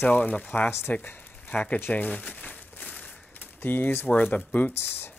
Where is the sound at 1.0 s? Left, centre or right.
Left.